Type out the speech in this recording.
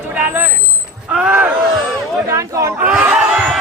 จูดานเลย จูดานก่อน